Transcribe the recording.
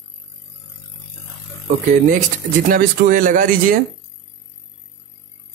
Okay, next जितना भी screw है लगा दीजिए।